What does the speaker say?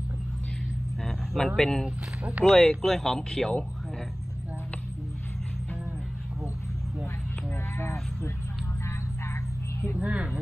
นะมันเป็นกล้วยหอมเขียวนะ 3 4 5 6 7 8 9 10 15.